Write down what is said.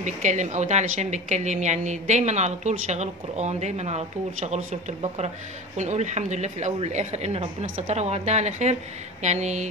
بيتكلم أو ده علشان بيتكلم. يعني دايما على طول شغلوا القرآن، دايما على طول شغلوا سورة البقرة، ونقول الحمد لله في الأول والآخر ان ربنا سترها وعدها على خير. يعني.